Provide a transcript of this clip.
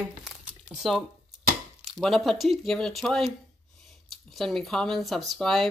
So, bon appetit, give it a try. Send me comments, subscribe.